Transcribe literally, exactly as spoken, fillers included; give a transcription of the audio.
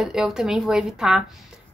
Eu também vou evitar.